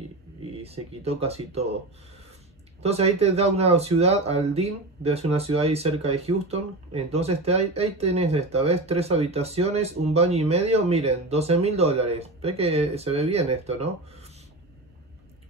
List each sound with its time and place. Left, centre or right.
0.6 s speech: centre
2.8 s speech: centre